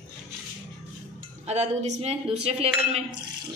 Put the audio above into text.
आधा दूध इसमें दूसरे फ्लेवर में।